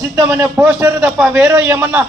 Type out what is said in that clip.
సిద్ధం అనే పోస్టర్ తప్ప వేరే ఏమన్నా.